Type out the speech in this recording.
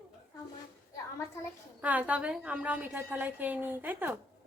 আমার থালায় খেয়ে। হ্যাঁ, তবে আমরাও মিঠাইয়ের থালায় খেয়ে নিই, তাই তো?